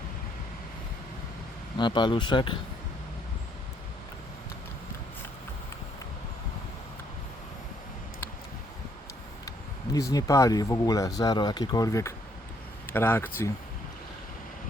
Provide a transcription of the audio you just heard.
Na paluszek. Nic nie pali w ogóle, zero jakiejkolwiek reakcji.